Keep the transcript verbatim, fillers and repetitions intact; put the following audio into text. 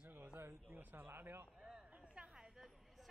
这个在那个上拉料。上海的。